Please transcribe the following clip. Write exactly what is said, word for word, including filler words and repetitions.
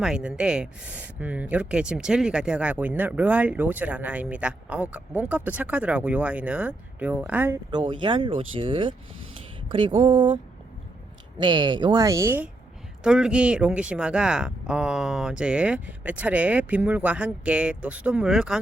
있는데 음, 이렇게 지금 젤리가 되어가고 있는 로얄 로즈라는 아이입니다. 어, 몸값도 착하더라고 요 아이는. 로얄 로얄 로즈. 그리고 네, 요 아이 돌기 롱기시마가 어 이제 몇 차례 빗물과 함께 또 수돗물.